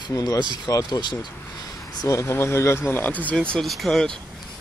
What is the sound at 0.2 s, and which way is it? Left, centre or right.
Speech, left.